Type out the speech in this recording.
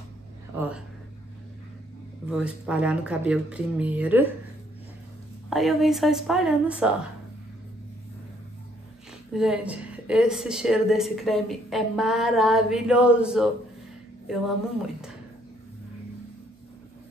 Ó, vou espalhar no cabelo primeiro. Aí eu venho só espalhando só. Gente, esse cheiro desse creme é maravilhoso. Eu amo muito.